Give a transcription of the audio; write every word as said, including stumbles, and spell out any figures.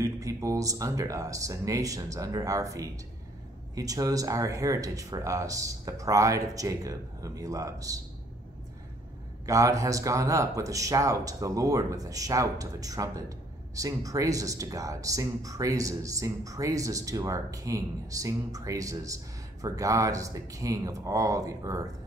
Peoples under us and nations under our feet. He chose our heritage for us, the pride of Jacob, whom he loves. God has gone up with a shout, the Lord with a shout of a trumpet. Sing praises to God, sing praises, sing praises to our King, sing praises. For God is the King of all the earth.